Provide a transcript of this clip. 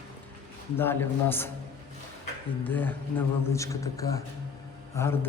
Далі в нас йде невеличка така гардеробна.